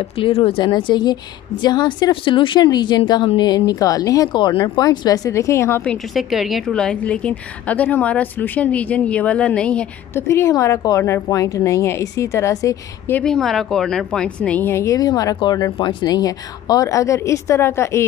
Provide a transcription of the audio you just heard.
Clear हो जाना चाहिए, जहाँ सिर्फ सोल्यूशन रीजन का हमने निकालने हैं कॉर्नर पॉइंट्स। वैसे देखें यहाँ पे इंटरसेक्ट कर रही हैं टू लाइंस, लेकिन अगर हमारा सोल्यूशन रीजन ये वाला नहीं है तो फिर ये हमारा कॉर्नर पॉइंट नहीं है। इसी तरह से ये भी हमारा कॉर्नर पॉइंट्स नहीं है, ये भी हमारा कॉर्नर पॉइंट्स नहीं है। और अगर इस तरह का।